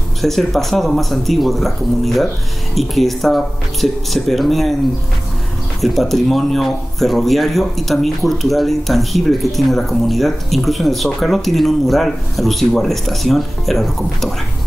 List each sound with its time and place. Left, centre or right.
0.2 s speech: centre
5.8 s speech: centre